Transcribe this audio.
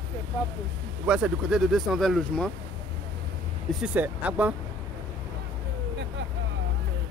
C'est pas possible. Vous voyez, c'est du côté de 220 logements. Ici, c'est Agban.